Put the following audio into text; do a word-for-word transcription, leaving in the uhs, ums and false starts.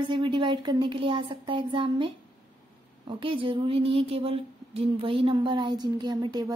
से भी डिवाइड करने के लिए आ सकता है एग्जाम में। ओके, जरूरी नहीं है केवल जिन वही नंबर आए जिनके हमें टेबल।